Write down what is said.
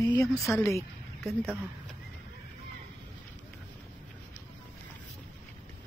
Yung sa lake. Ganda oh.